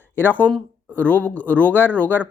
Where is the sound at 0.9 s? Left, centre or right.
Left.